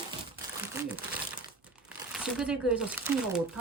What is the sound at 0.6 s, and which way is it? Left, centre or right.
Crumpling, centre.